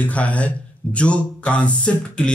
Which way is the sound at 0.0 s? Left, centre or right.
Centre.